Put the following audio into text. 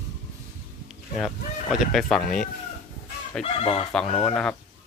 นี่ครับก็จะไปฝั่งนี้ ไปบ่อฝั่งโน้นนะครับ